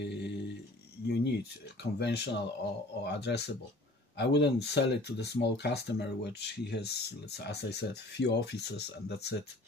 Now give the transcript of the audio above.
you need, conventional or addressable. I wouldn't sell it to the small customer, which he has, as I said, few offices and that's it.